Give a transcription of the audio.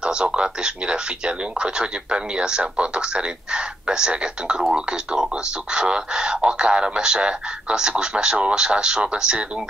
Azokat, és mire figyelünk, vagy hogy éppen milyen szempontok szerint beszélgetünk róluk és dolgozzuk föl. Akár a klasszikus meseolvasásról beszélünk,